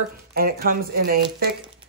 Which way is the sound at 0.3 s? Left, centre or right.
Right.